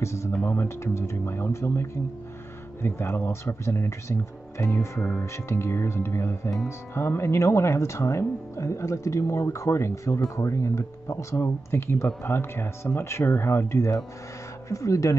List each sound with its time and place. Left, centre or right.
0.0 s speech: left
0.3 s speech: left